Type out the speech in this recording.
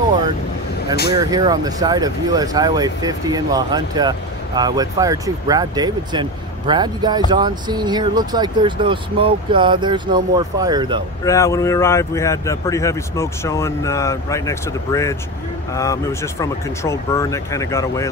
And we're here on the side of US Highway 50 in La Junta with Fire Chief Brad Davidson. Brad, you guys on scene here. Looks like there's no smoke. There's no more fire, though. Yeah, when we arrived, we had pretty heavy smoke showing right next to the bridge. It was just from a controlled burn that kind of got away.